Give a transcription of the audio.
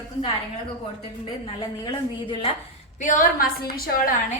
കാര്യങ്ങളൊക്കെ കൊടുത്തിട്ടുണ്ട്. നല്ല നീളം വീതിയുള്ള പ്യുവർ മസ്ലിൻ ഷോളാണ്.